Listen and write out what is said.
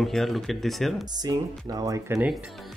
Here, look at this here, sync. Now I connect.